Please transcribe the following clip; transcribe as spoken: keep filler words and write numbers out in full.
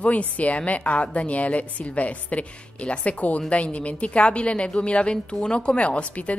Insieme a Daniele Silvestri e la seconda, indimenticabile, nel duemilaventuno come ospite.